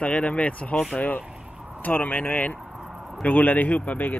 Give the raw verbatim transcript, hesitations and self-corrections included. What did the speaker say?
Redan vet så hatar jag ta dem en och en. Jag rullade ihop bägge.